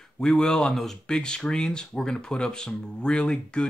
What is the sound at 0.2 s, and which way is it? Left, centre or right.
Speech, centre.